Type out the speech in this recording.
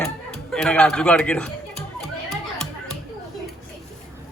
એને આ જુગાડ કર્યો.